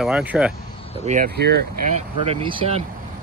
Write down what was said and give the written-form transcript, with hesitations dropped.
Elantra that we have here at Virta Nissan.